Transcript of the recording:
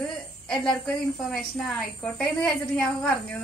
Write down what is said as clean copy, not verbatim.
എല്ലാവർക്കും ഒരു ഇൻഫർമേഷൻ ആയിക്കോട്ടെ എന്ന് വിചാരിച്ചിട്ട് ഞാൻ പറഞ്ഞു.